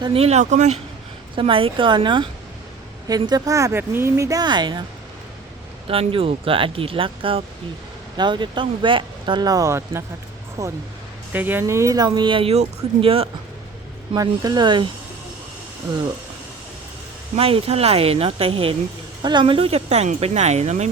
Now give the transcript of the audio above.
ตอนนี้เราก็ไม่ สมัยก่อนเนาะ เห็นเสื้อผ้าแบบนี้ไม่ได้นะ ตอนอยู่กับอดีตรัก9 ปี เราจะต้องแวะตลอดนะคะทุกคน แต่เดี๋ยวนี้เรามีอายุขึ้นเยอะ มันก็เลย ไม่เท่าไหร่เนาะแต่เห็น เพราะเราไม่รู้จะแต่งไปไหนนะไม่